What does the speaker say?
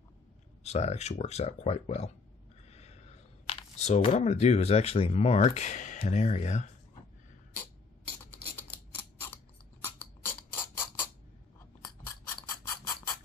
So that actually works out quite well. So what I'm going to do is actually mark an area.